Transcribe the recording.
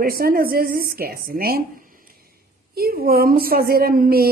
Conversando, às vezes esquece, né? E vamos fazer a